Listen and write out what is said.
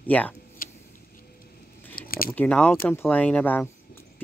Yeah. And we can all complain about.